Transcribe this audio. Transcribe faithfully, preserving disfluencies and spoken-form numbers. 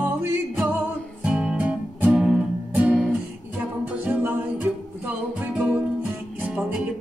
Новый год. Я вам пожелаю в Новый год исполнения.